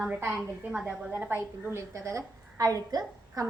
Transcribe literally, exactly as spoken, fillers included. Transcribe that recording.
നമ്മുടെ ടാങ്കിലത്തെയും അതേപോലെ തന്നെ പൈപ്പിന്റെ ഉള്ളിലത്തൊക്കെ അഴുക്ക്.